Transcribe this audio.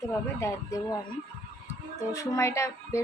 পাবে, দেবো আমি। তো সময়টা বের।